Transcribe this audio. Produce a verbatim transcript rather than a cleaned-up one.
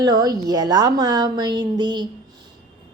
ఎలా మాయమైంది?